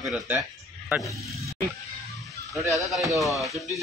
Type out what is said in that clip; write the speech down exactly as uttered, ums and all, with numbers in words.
ಇರುತ್ತೆ ನೋಡಿ. ಅದೇ ತರ ಇದು ಸ್ವಿಫ್ಟ್.